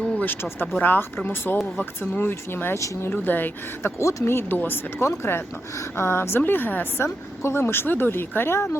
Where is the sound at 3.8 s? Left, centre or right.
Left.